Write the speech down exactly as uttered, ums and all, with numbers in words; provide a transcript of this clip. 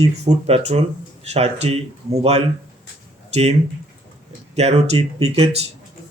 Foot patrol, ষাটটি mobile team, তেরোটি picket.